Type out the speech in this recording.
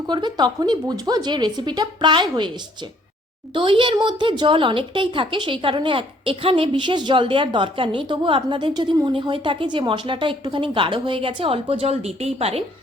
করবে, তখনই বুঝবো যে রেসিপিটা প্রায় হয়ে এসছে। দইয়ের মধ্যে জল অনেকটাই থাকে, সেই কারণে এখানে বিশেষ জল দেওয়ার দরকার নেই। তবু আপনাদের যদি মনে হয়ে থাকে যে মশলাটা একটুখানি গাঢ় হয়ে গেছে, অল্প জল দিতেই পারেন।